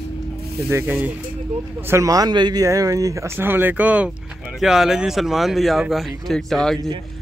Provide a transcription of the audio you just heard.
ये देखें जी, सलमान भाई भी आए हुए हैं जी। अस्सलाम वालेकुम, क्या हाल है जी सलमान भाई आपका? ठीक ठाक जी।